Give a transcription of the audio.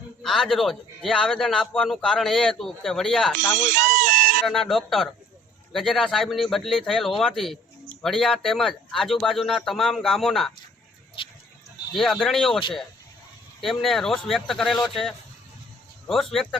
આજ રોજ જે આવેદન આપવાનું કારણ એ હતું કે વડિયા સામૂહિક આરોગ્ય કેન્દ્રના ડૉક્ટર ગજેરા સાહેબની બદલી થયેલ હોવાથી વડિયા તેમજ આજુબાજુના તમામ ગામોના જે અગ્રણીઓ છે તેમને રોષ વ્યક્ત કરેલો છે. રોષ વ્યક્ત.